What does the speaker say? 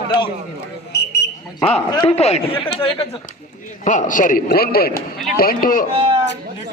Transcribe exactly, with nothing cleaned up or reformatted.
हा, two point. हा, sorry, one point. Point two.